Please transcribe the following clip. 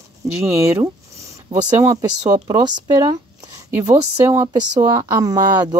Dinheiro. Você é uma pessoa próspera e você é uma pessoa amada.